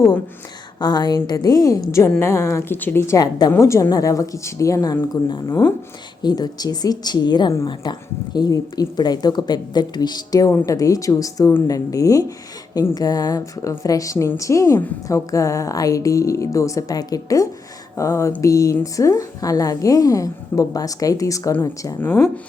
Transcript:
ఏంటది జొన్న కిచిడి చేద్దాము, జొన్న రవ్వ కిచిడి అని అనుకున్నాను. ఇది వచ్చేసి చీర అనమాట. ఇప్పుడైతే ఒక పెద్ద ట్విస్టే ఉంటుంది, చూస్తూ ఉండండి. ఇంకా ఫ్రెష్ నుంచి ఒక ID dosa packet, beans, అలాగే బొబ్బాస్కాయ తీసుకొని వచ్చాను.